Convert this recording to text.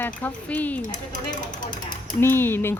Coffee เป็นตัวเลขมงคลไง นี่